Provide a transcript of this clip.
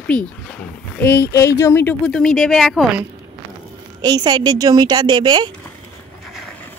এই জমিটুকু তুমি দেবে এখন, এই সাইডের জমিটা দেবে।